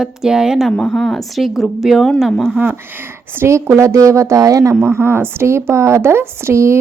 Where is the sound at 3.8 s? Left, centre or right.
Right.